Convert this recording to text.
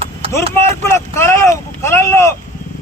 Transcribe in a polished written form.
దుర్మార్గుల కలల్లో.